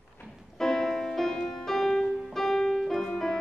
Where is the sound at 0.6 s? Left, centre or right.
Centre.